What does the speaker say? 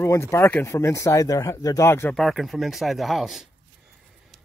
Everyone's barking from inside their dogs are barking from inside the house.